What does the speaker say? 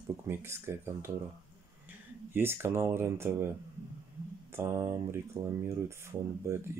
Букмекерская контора. Есть канал РЕН-ТВ. Там рекламируют Фонбет.